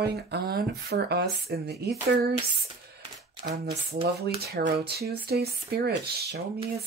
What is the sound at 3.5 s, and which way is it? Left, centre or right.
Speech, right.